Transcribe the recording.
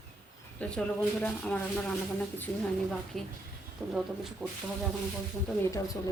তো চলো বন্ধুরা, আমার এখনও রান্নাবান্না কিছুই হয়নি বাকি, তো যত কিছু করতে হবে এখনও পর্যন্ত। মেয়েটাও চলে।